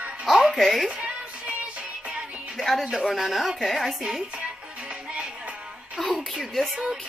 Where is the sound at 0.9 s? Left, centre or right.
Right.